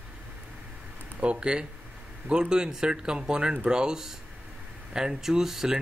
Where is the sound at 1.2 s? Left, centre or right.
Right.